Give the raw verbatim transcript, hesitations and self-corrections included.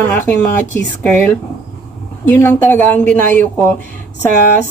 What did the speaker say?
Ang aking mga cheese curl. Yun lang talaga ang dinayo ko sa.